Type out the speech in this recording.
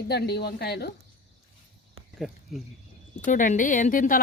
ఇదండి వంకాయలు. చూడండి ఎంత.